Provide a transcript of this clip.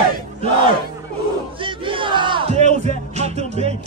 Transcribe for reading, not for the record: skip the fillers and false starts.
2, 1, Deus erra também.